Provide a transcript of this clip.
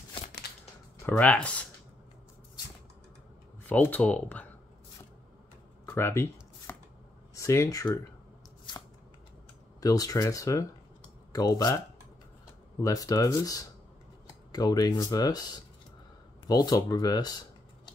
Paras, Voltorb, Krabby, Sandshrew, Bill's Transfer, Golbat, Leftovers, Goldeen Reverse, Voltorb Reverse,